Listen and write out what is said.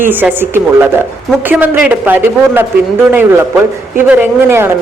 ശശിക്കുമുള്ളത്. മുഖ്യമന്ത്രിയുടെ പരിപൂർണ പിന്തുണയുള്ളപ്പോൾ ഇവരെങ്ങനെയാണ്